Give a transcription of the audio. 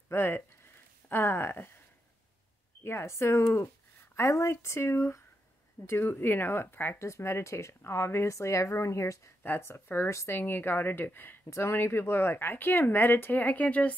But yeah, so I like to do, you know, practice meditation. Obviously, everyone hears that's the first thing you got to do. And so many people are like, I can't meditate. I can't just